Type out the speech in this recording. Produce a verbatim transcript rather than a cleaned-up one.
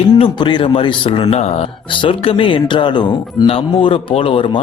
இன்னும் புரியுற மாதிரி சொல்லணும்னா, சொர்க்கமே என்றாலும் நம்ம ஊரை போல வருமா?